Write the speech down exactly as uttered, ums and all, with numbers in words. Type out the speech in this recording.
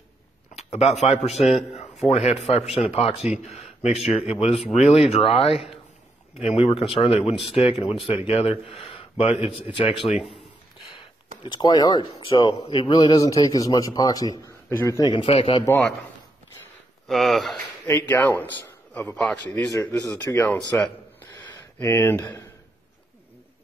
About five percent, four and a half to five percent epoxy mixture. It was really dry, and we were concerned that it wouldn't stick and it wouldn't stay together, but it's, it's actually, it's quite hard. So it really doesn't take as much epoxy as you would think. In fact, I bought, uh, eight gallons of epoxy. These are, this is a two gallon set, and